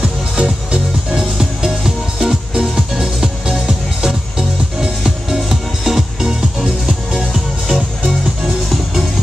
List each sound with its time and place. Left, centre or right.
0.0 s music: right